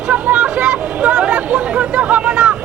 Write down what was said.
আসে তো আমরা কুণ্ঠিত হব না।